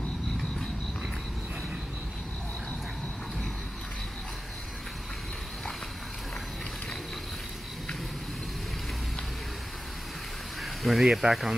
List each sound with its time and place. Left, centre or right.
10.6 s speech: centre